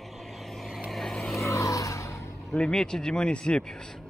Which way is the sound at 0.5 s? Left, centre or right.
Centre.